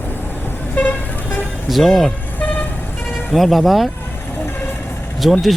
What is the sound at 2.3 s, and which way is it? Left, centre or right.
Vehicle, left.